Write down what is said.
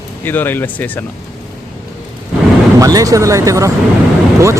ಇದು railway station. ಮಲೇಷ್ಯಾದಲ್ಲಿ ಐತೆ ಗುರು. Coach.